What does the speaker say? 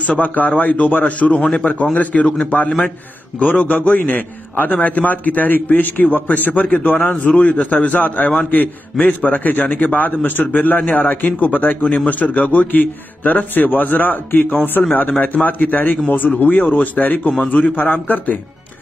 सभा कार्रवाई दोबारा शुरू होने पर कांग्रेस के रुकन पार्लियामेंट गौरव गोगोई ने अदम एतमाद की तहरीक पेश की। वक्फे सिफर के दौरान जरूरी दस्तावेजात ऐवान के मेज पर रखे जाने के बाद मिस्टर बिरला ने अराकीन को बताया कि उन्हें मिस्टर गोगोई की तरफ से वज़रा की काउंसिल में अदम एतमाद की तहरीक मौसूल हुई और वो इस तहरीक को मंजूरी फराहम करते हैं।